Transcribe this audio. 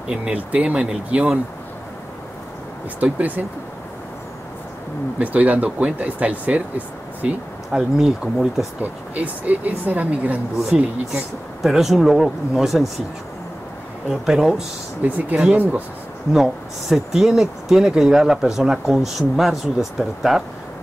En el tema, en el guión, ¿estoy presente? ¿Me estoy dando cuenta? ¿Está el ser? ¿Sí? Al mil, como ahorita estoy. Esa era mi gran duda. Sí, pero es un logro, no es sencillo. Pero pensé que eran dos cosas. No, se tiene que llegar la persona a consumar su despertar.